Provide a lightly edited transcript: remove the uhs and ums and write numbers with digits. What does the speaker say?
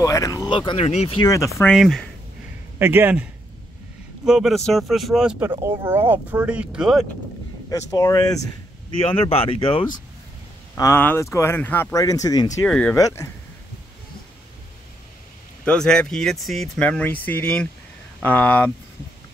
Go ahead and look underneath here at the frame. Again, a little bit of surface rust, but overall pretty good as far as the underbody goes. Let's go ahead and hop right into the interior of it. Does have heated seats, memory seating.